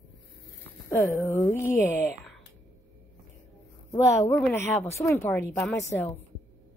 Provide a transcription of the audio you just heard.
Oh, yeah. Well, we're gonna have a swimming party by myself.